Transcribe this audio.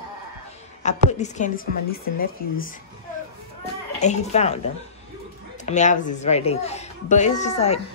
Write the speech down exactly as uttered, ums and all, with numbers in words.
I put these candies for my niece and nephews, and he found them. I mean, obviously it's right there. But it's just like,